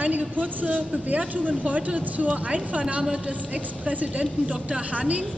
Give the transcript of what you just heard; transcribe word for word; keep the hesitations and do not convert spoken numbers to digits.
Einige kurze Bewertungen heute zur Einvernahme des Ex-Präsidenten Doktor Hanning.